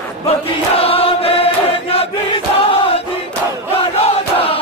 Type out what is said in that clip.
بقیہ وے نبی زادی۔